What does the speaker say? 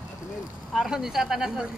Araw ni Satanas.